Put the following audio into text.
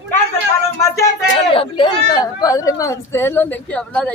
¡Cárcel para los machetes! Ya le hablé al padre Marcelo, le fui a hablar.